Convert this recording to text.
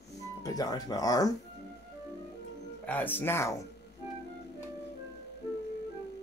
I put that onto my arm. As now.